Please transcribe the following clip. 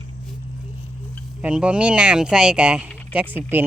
คันบ่มีน้ำใส่กะจักสิเป็น